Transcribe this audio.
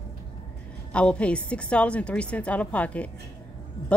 I will pay $6.03 out of pocket.